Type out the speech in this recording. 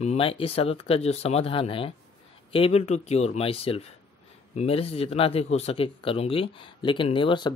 मैं इस आदत का जो समाधान है, able to cure myself, मेरे से जितना अधिक हो सके करूँगी, लेकिन नेवर।